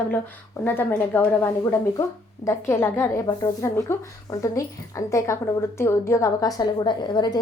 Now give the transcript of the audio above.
ఉన్నతమైన గౌరవాన్ని కూడా మీకు దక్కేలాగా రేపటి రోజున మీకు ఉంటుంది. అంతేకాకుండా వృత్తి ఉద్యోగ అవకాశాలు కూడా ఎవరైతే.